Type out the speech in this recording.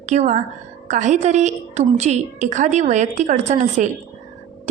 किंवा काहीतरी तुमची एखादी वैयक्तिक अडचण असेल.